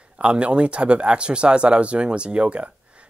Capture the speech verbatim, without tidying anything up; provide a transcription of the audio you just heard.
Um, the only type of exercise that I was doing was yoga.